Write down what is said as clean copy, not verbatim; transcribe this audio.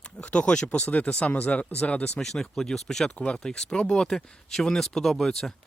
Хто хоче посадити саме заради смачних плодів, спочатку варто їх спробувати, чи вони сподобаються.